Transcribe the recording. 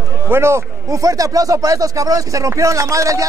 Bueno, un fuerte aplauso para estos cabrones que se rompieron la madre el día.